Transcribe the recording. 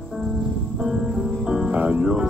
Adiós.